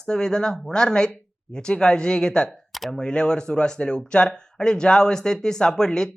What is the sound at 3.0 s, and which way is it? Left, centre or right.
Speech, centre.